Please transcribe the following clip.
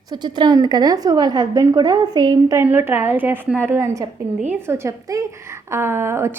సుచిత్ర ఉంది కదా, సో వాళ్ళ హస్బెండ్ కూడా సేమ్ ట్రైన్లో ట్రావెల్ చేస్తున్నారు అని చెప్పింది. సో చెప్తే.